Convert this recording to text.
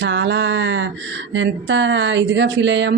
చాలా ఎంత ఇదిగా ఫీల్ అయ్యాము.